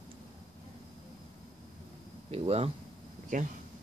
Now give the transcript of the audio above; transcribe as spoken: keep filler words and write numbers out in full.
Pretty well. Okay.